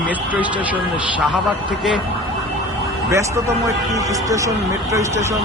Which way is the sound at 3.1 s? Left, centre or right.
Centre.